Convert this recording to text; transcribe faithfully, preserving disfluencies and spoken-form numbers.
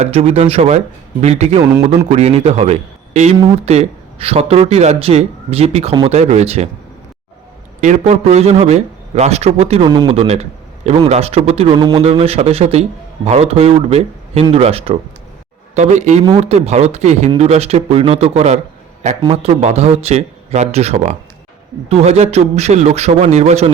রাজ্য বিধানসভায় বিলটিকে অনুমোদন করিয়ে নিতে হবে। এই মুহূর্তে সতেরোটি রাজ্যে বিজেপি ক্ষমতায় রয়েছে। এরপর প্রয়োজন হবে রাষ্ট্রপতির অনুমোদনের এবং রাষ্ট্রপতির অনুমোদনের সাথে সাথেই ভারত হয়ে উঠবে হিন্দু রাষ্ট্র। তবে এই মুহূর্তে ভারতকে হিন্দু রাষ্ট্রে পরিণত করার একমাত্র বাধা হচ্ছে রাজ্যসভা। দু হাজার চব্বিশের লোকসভা নির্বাচনে।